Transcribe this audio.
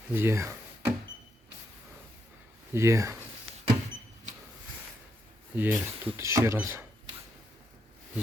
Є. Є. Є. Тут ще раз.